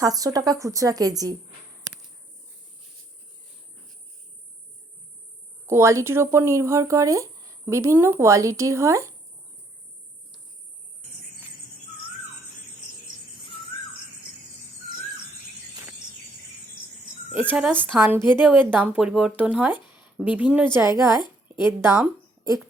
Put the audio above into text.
700 টাকা খুচরা কেজি। কোয়ালিটির ওপর নির্ভর করে, বিভিন্ন কোয়ালিটির হয়। এছাড়া স্থানভেদেও এর দাম পরিবর্তন হয়, বিভিন্ন জায়গায় এর দাম একটু।